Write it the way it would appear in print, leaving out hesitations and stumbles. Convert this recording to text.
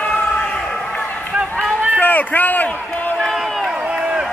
Go, Colin! Go, Colin!